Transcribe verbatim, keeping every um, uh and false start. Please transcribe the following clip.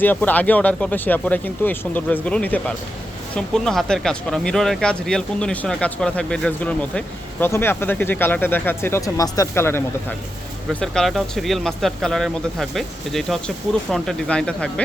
যে আপুর আগে অর্ডার করবে সে আপুরা কিন্তু এই সুন্দর ড্রেসগুলো নিতে পারবে। সম্পূর্ণ হাতের কাজ করা, মিররের কাজ, রিয়েল কুন্দন স্টোনের কাজ করা থাকবে এই ড্রেসগুলোর মধ্যে। প্রথমে আপনাদেরকে যে কালারটা দেখাচ্ছে এটা হচ্ছে মাস্টার্ড কালারের মধ্যে থাকবে। ড্রেসের কালারটা হচ্ছে রিয়েল মাস্টার্ড কালারের মধ্যে থাকবে। এই যে এটা হচ্ছে পুরো ফ্রন্টের ডিজাইনটা থাকবে।